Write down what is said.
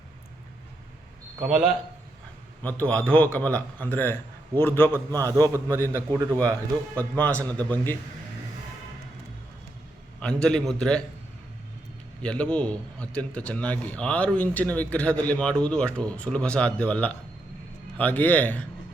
ಕಮಲ ಮತ್ತು ಅಧೋ ಕಮಲ ಅಂದರೆ ಊರ್ಧ್ವ ಪದ್ಮ ಅಧೋ ಪದ್ಮದಿಂದ ಕೂಡಿರುವ ಇದು ಪದ್ಮಾಸನದ ಭಂಗಿ, ಅಂಜಲಿ ಮುದ್ರೆ ಎಲ್ಲವೂ ಅತ್ಯಂತ ಚೆನ್ನಾಗಿ 6 ಇಂಚಿನ ವಿಗ್ರಹದಲ್ಲಿ ಮಾಡುವುದು ಅಷ್ಟು ಸುಲಭ ಸಾಧ್ಯವಲ್ಲ. ಹಾಗೆಯೇ.